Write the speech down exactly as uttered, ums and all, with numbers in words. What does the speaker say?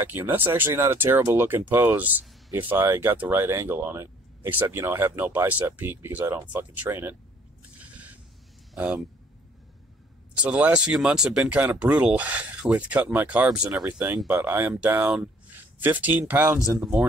Vacuum. That's actually not a terrible looking pose if I got the right angle on it. Except, you know, I have no bicep peak because I don't fucking train it. Um, so the last few months have been kind of brutal with cutting my carbs and everything, but I am down fifteen pounds in the morning.